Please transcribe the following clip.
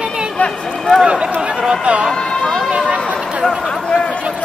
들어갔다.